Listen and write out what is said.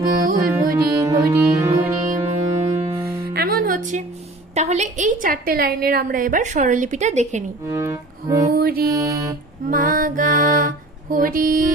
বল হরি হরি হরি বল, এমন হচ্ছে। তাহলে এই চারটে লাইনের আমরা এবার স্বরলিপিটা দেখে নিই। হরি মাগা হরি।